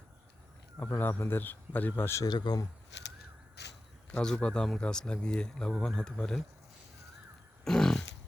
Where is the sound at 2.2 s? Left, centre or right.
Left.